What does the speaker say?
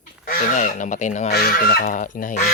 Ito nga eh, namatay na nga yung pinaka-inahin.